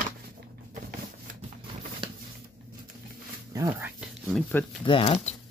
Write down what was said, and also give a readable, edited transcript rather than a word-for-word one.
All right, let me put that.